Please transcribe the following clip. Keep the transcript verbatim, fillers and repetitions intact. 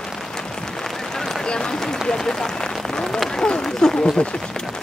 Ja mam jakby tak. No, no, głowę się przyda.